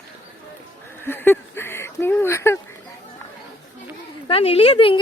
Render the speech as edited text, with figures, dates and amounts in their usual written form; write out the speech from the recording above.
ನೀವು ನಾನು ಇಳಿಯೋದು ಹೆಂಗೆ?